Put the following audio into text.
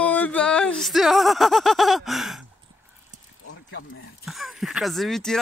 Oh, bestia! Porca merda. Cosa mi tira?